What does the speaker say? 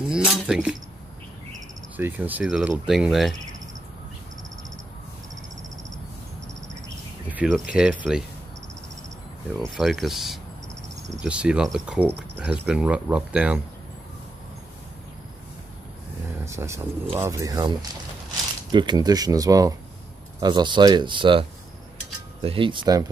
Nothing. So you can see the little ding there. If you look carefully, it will focus. You just see like the cork has been rubbed down. Yeah, so that's a lovely helmet. Good condition as well. As I say, it's the heat stamp.